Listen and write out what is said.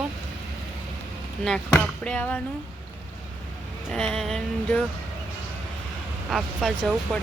નાખવા આપણે આવવાનું એન્ડ આપવા જવું પડે.